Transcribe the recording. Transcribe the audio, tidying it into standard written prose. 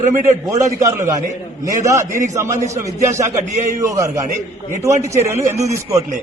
Intermediate board అధికారులు గాని లేదా దీనికి సంబంధించిన విద్యాశాఖ డిఐఓ గారు గాని ఎటువంటి చర్యలు ఎందుకు తీసుకోవట్లే?